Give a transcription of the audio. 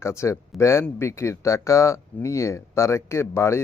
কাছে। ভ্যান বিক্রির টাকা নিয়ে তারেককে বাড়ি।